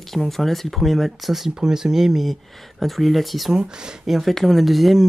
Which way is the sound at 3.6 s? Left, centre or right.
Centre.